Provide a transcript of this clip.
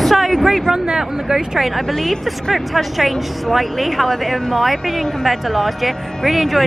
So great run there on the Ghost Train. I believe the script has changed slightly, however, in my opinion, compared to last year, really enjoyed.